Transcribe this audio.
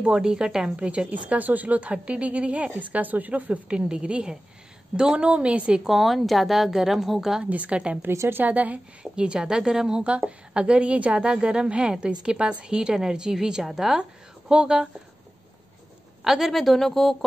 Body का temperature, इसका सोच लो 30 डिग्री है, इसका सोच लो 15 डिग्री है। दोनों में से कौन ज़्यादा गर्म होगा? जिसका टेम्परेचर ज़्यादा है ये ज़्यादा गर्म होगा। अगर ये ज़्यादा गर्म है तो इसके पास हीट एनर्जी भी ज़्यादा होगा। अगर मैं दोनों को